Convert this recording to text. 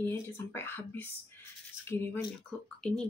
Ini aja sampai habis segini banyak. Look, ini.